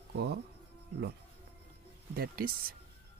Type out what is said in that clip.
Colon, that is.